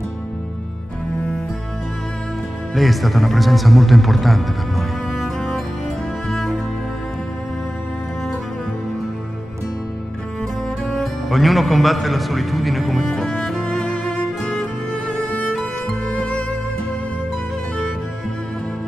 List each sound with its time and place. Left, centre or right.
2.7 s speech: centre
6.3 s music: centre
11.0 s a man's voice: centre
13.1 s music: centre